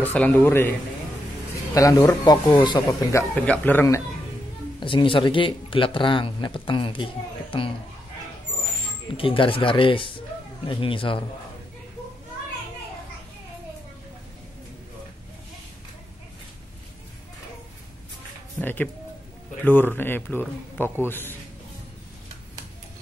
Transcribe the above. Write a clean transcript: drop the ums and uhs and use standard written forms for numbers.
Setelan dhuwure. Setelan dhuwur fokus apa ben gak blereng nek sing ngisor iki gelap terang, nek peteng iki, peteng. Iki garis-garis nek sing ngisor. Nek iki blur, nek blur fokus.